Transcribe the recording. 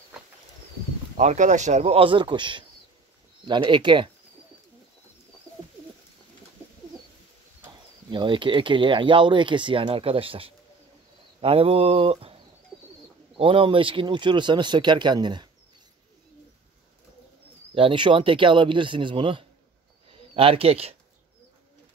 Arkadaşlar bu azır kuş. Yani eke. Ya ekeli yani yavru ekesi yani arkadaşlar. Yani bu 10-15 gün uçurursanız söker kendini. Yani şu an teke alabilirsiniz bunu. Erkek.